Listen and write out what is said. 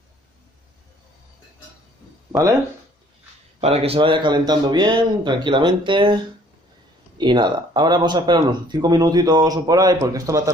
¿Vale? Para que se vaya calentando bien, tranquilamente. Y nada, ahora vamos a esperar unos 5 minutitos o por ahí, porque esto va a tardar.